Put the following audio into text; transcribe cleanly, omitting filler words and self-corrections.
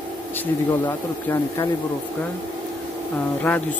Ishlaydiganlar turibdi, ya'ni калибровка, radius.